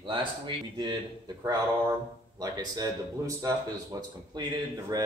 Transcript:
Last week we did the Kraut arm. Like I said, the blue stuff is what's completed. The red